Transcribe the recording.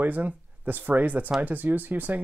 This phrase that scientists use, he was saying